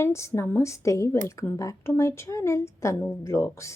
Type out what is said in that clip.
Friends, నమస్తే. Welcome back to my channel Tanu vlogs.